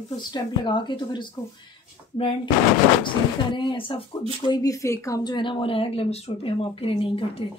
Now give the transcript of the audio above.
Stamp लगा के तो फिर उसको ब्रांड के नाम से लोग सेल कर रहे हैं। ऐसा कोई भी फेक काम जो है ना वो अनाया ग्लैमर स्टोर पे हम आपके लिए नहीं करते।